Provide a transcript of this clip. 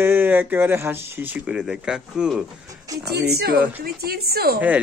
একেবারে হাসি শিশু করে দেয় কাকু। আমি একটু তুমি চিনছো? হ্যাঁ।